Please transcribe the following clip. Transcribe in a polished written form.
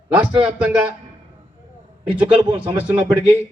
రాష్ట్ర వ్యాప్తంగా ఈ చుక్కల భూమి సమస్య ఉన్నప్పటికీ.